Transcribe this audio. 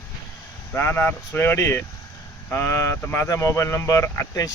राहणार सुळेवाडी आहे. तर माझा मोबाईल नंबर 88.